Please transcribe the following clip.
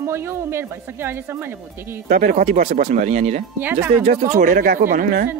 म यो उमेर भइसक्यो, अहिलेसम्म मैले भूत देखेको। तपाईँहरू कति वर्ष बस्नुभयो यहाँनिर? जस्तै जस्तो छोडेर गएको भनौँ न।